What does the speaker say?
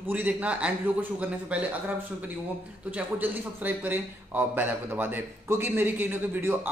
पूरी देखना। And video को शुरू करने से पहले अगर आप चैनल पर नहीं हो तो चैनल को जल्दी सब्सक्राइब करें और बेल आइकन को दबा दें, क्योंकि मेरी कहीं ना कहीं वीडियो।